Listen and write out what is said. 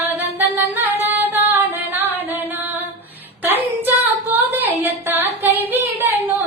தந்தனதானனானனா. கஞ்சா போதையத்தான் கைவிடணும்.